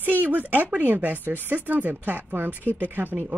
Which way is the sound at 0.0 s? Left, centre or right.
Right.